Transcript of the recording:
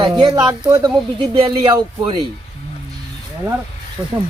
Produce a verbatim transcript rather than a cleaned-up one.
જે લાગતો હોય તો હું બીજી બે લઈ આવું કોરી. એલાર પછી.